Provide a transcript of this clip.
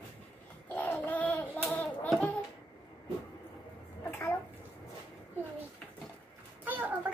Paghalo. Ay, oo.